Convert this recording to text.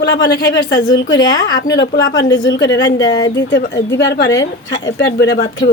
পোলাপানে খাইবার চা জুল করে, আপনারা পোলাপানে জুল করে রান্দা দিবার পারেন, পেট ভরে ভাত খাইব।